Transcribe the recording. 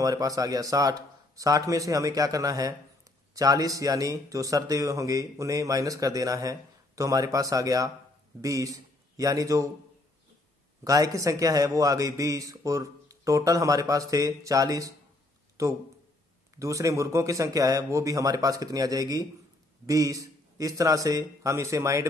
हमारे पास आ गया 60। 60 में से हमें क्या करना है, 40 यानी जो सर दिए होंगे उन्हें माइनस कर देना है, तो हमारे पास आ गया 20, यानी जो गाय की संख्या है वो आ गई 20 और टोटल हमारे पास थे 40, तो दूसरे मुर्गों की संख्या है वो भी हमारे पास कितनी आ जाएगी, 20। इस तरह से हम इसे माइंड।